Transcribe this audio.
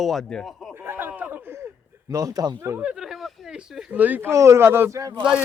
Ładnie. No tam. No mówię, trochę mocniejszy. No i kurwa, no.